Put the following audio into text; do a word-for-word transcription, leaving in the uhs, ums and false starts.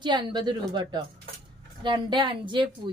അൻപത് രൂപ കേട്ടോ. രണ്ട് അഞ്ച് പൂജ്യം.